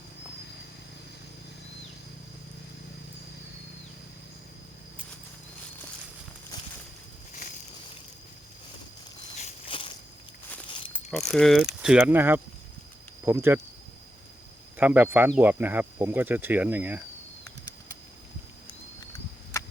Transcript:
ก็คือเฉือนนะครับ ผมจะ ทำแบบฝานบวบนะครับ ผมก็จะเฉือนอย่างเงี้ย